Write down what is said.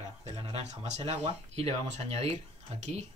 De la naranja más el agua y le vamos a añadir aquí.